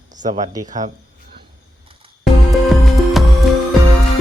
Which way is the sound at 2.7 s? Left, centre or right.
Centre.